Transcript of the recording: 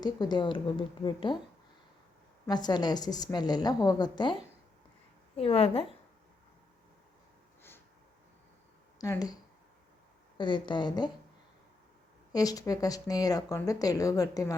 ಕುದಿಯೋವರೆಗೂ ಬಿಟ್ಬಿಟ್ಟು ಮಸಾಲೆ ಹಸಿ ಸ್ಮೆಲ್ಲೆಲ್ಲ ಹೋಗುತ್ತೆ. ಇವಾಗ ನೋಡಿ ಕುದೀತಾ ಇದೆ. ಎಷ್ಟು ಬೇಕಷ್ಟು ನೀರು ಹಾಕ್ಕೊಂಡು ತೆಳು ಗಟ್ಟಿ.